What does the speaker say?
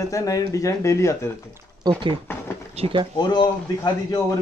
रहते हैं, नए डिजाइन डेली आते रहते हैं। ओके, ठीक है। और दिखा दीजिए ओवर।